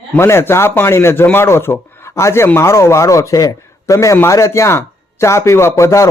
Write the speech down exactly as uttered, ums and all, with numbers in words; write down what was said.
મને ચા પાણીને જમાડો છો. આજે મારો વારો છે, તમે મારે ત્યાં ચા પીવા પધારો.